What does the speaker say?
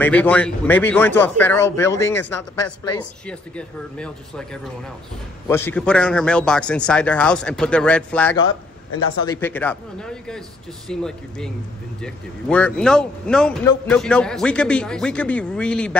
Maybe going to a federal building is not the best place. Well, she has to get her mail just like everyone else. Well, she could put it on her mailbox inside their house and put the red flag up, and that's how they pick it up. No, now you guys just seem like you're being vindictive. You're being mean. No. We could be really bad.